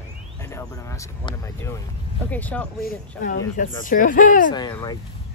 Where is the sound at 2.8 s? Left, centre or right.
Left.